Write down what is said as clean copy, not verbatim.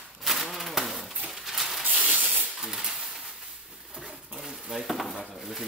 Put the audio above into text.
Ah. See. Parang light yung basa.